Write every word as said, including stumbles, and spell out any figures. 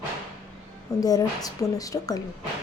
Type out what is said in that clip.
ಒಂದೆರಡು ಸ್ಪೂನಷ್ಟು ಕಲ್ಲುಪ್ಪು.